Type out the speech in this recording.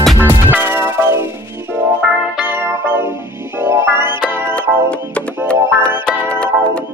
(no speech)